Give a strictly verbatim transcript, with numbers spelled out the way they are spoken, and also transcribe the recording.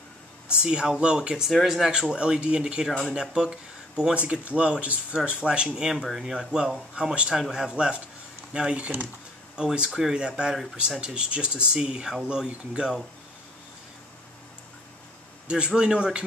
See how low it gets. There is an actual L E D indicator on the netbook, but once it gets low, it just starts flashing amber, and you're like, well, how much time do I have left? Now you can always query that battery percentage just to see how low you can go. There's really no other